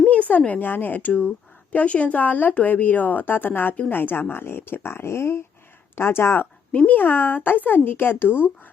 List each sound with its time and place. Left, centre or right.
0.1 s speech: left
0.7 s speech: left
1.7 s a woman's voice: left
6.8 s speech: left